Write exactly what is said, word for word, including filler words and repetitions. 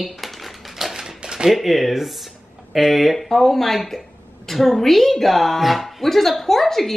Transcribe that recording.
It is a... Oh my, Touriga, which is a Portuguese.